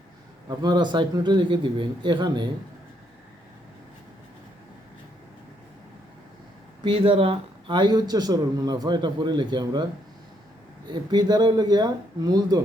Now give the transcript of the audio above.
আপনারা সাইড নোটে লিখে দিবেন, এখানে পি দ্বারা আই হচ্ছে সরল মুনাফা, এটা পরে লিখি আমরা। পি দ্বারা হলো গিয়া মূলধন।